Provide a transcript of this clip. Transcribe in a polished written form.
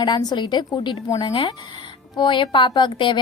சொல்லிட்டு கூட்டிகிட்டு போனாங்க. போய் பாப்பாவுக்கு தேவையான.